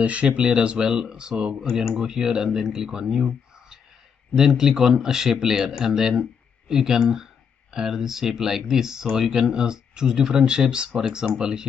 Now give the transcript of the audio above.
Shape layer as well. So again go here and then click on new, then click on a shape layer, and then you can add this shape like this. So you can choose different shapes. For example,